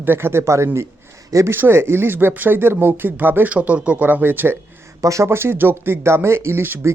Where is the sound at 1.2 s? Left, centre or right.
Right.